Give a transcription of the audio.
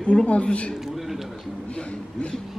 물어봐 주지.